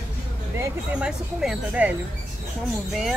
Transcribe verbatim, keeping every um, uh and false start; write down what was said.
Vem aqui, tem mais suculenta, Adélio. Vamos ver.